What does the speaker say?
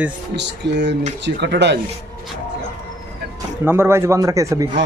इसके नीचे कटड़ा है जी। नंबर वाइज बंद रखे सभी।